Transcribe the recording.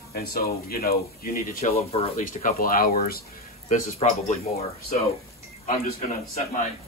And so, you know, you need to chill them for at least a couple hours. This is probably more. So I'm just gonna set my